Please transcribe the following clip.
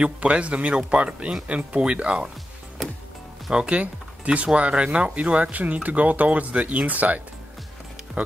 You press the middle part in and pull it out. Okay, this wire right now, it will actually need to go towards the inside.